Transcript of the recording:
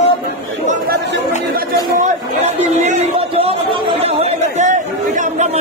বাংলাদেশের কোনো নির্বাচন নয়, এটা দিল্লির নির্বাচন, এটা হয়ে গেছে, এটা আমরা।